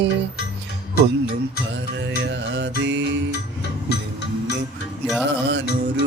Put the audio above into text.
ഒന്നും പറയാതെ നിന്നു ഞാനൊരു.